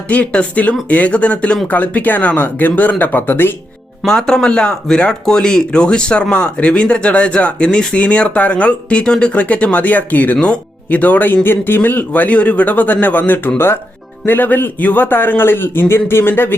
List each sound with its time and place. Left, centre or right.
0.1 s a man's voice: left
4.0 s a man's voice: centre; by 16.6 s left